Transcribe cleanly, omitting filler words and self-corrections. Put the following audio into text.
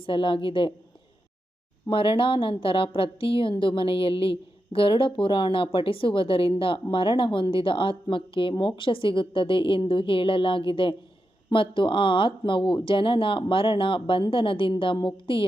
ಸಲಾಗಿದೆ. ಮರಣಾನಂತರ ಪ್ರತಿಯೊಂದು ಮನೆಯಲ್ಲಿ ಗರುಡ ಪುರಾಣ ಪಠಿಸುವುದರಿಂದ ಮರಣ ಹೊಂದಿದ ಆತ್ಮಕ್ಕೆ ಮೋಕ್ಷ ಸಿಗುತ್ತದೆ ಎಂದು ಹೇಳಲಾಗಿದೆ ಮತ್ತು ಆ ಆತ್ಮವು ಜನನ ಮರಣ ಬಂಧನದಿಂದ ಮುಕ್ತಿಯನ್ನು.